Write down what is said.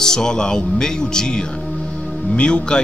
Assola ao meio-dia, 1000 cairão.